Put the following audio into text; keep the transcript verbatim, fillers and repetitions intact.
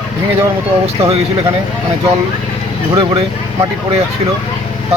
ভেঙে যাওয়ার মতো অবস্থা হয়ে গেছিলো এখানে, মানে জল ভরে ভরে মাটি পড়ে যাচ্ছিলো।